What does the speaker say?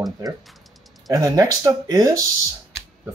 There. And then next up is the